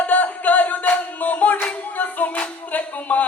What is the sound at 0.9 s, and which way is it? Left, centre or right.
Music, left.